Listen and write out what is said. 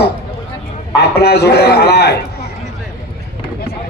आपला जोडदार आलाय.